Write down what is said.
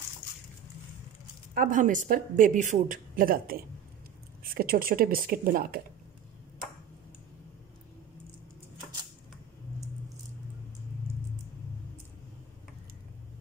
अब हम इस पर बेबी फूड लगाते हैं, इसके छोटे छोटे बिस्किट बनाकर।